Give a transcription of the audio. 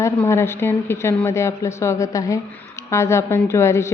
महाराष्ट्रीयन किचनमध्ये आपलं स्वागत आहे. आज आपण ज्वारीची.